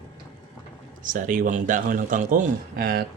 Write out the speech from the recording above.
Sariwang dahon ng kangkong at